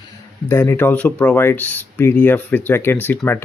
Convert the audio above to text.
Then it also provides PDF with vacant seat matrix.